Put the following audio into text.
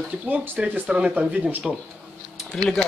Тепло. С третьей стороны там видим, что прилегает.